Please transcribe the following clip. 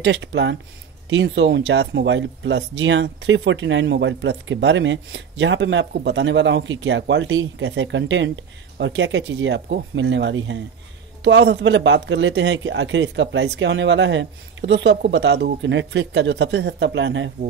Latest plan 349 mobile plus, जी हाँ 349 mobile plus के बारे में, जहां पे मैं आपको बताने वाला हूं कि क्या क्वालिटी, कैसे कंटेंट और क्या क्या चीज़ें आपको मिलने वाली हैं। तो आओ सबसे पहले बात कर लेते हैं कि आखिर इसका प्राइस क्या होने वाला है। तो दोस्तों आपको बता दूं कि नेटफ्लिक्स का जो सबसे सस्ता प्लान है वो